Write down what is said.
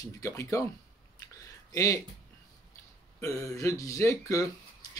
Signe du Capricorne. Et je disais que